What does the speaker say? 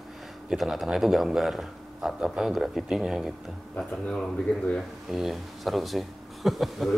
Di tengah-tengah itu gambar atau apa grafitinya gitu. Patternnya orang bikin tuh ya. Iya, seru sih.